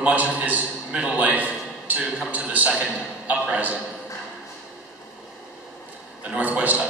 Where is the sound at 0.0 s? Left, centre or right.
Right.